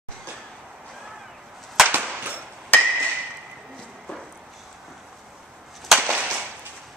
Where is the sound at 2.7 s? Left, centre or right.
Left.